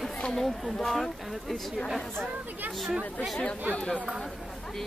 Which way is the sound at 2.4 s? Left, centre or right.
Right.